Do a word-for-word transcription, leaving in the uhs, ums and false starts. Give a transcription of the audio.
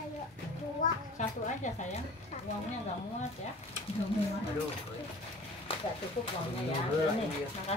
Dua. Satu aja sayang, uangnya nggak muat ya. Nggak muat. Aduh. Nggak cukup uangnya ya. Ini, makasih.